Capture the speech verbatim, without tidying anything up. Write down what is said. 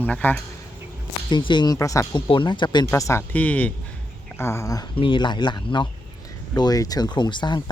นะคะ จริงๆ ปราสาทภูมิโปนน่าจะเป็นปราสาทที่ อ่ามีหลายหลังเนาะ โดยเชิงโครงสร้าง